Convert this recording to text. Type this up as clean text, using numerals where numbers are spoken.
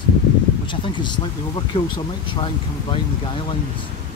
Which I think is slightly overkill, so I might try and combine the guy lines.